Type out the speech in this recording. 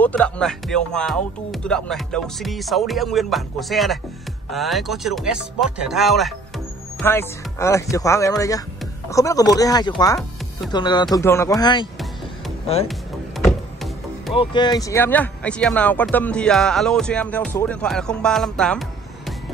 Tự động này, điều hòa auto tự động này, đầu CD 6 đĩa nguyên bản của xe này. Đấy, có chế độ S Sport thể thao này. Hai chìa khóa của em ở đây nhá. Không biết là có một hay hai chìa khóa. Thường thường là có hai. Đấy. Ok anh chị em nhá. Anh chị em nào quan tâm thì alo cho em theo số điện thoại là 0358.